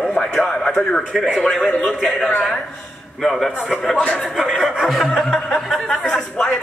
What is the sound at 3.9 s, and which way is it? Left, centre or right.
Speech, left.